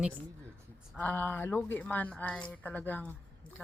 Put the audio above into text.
Lugi man ay talagang.